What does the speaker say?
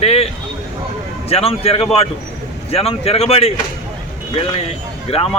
అంటే జనం తిరగబాటు, జనం తిరగబడి వీళ్ళని గ్రామ.